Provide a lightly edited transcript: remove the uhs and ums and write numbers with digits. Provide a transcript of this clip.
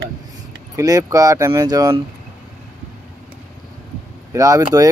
Flipkart, Amazon. फिलहाल अभी दो।